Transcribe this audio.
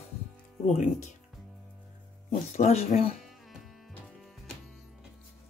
Кругленькие. Вот слаживаем.